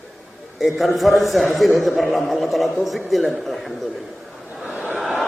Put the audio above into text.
এই কনফারেন্সে হাজির হতে পারলাম, আল্লাহ তাআলা তৌফিক দিলেন, আলহামদুলিল্লাহ।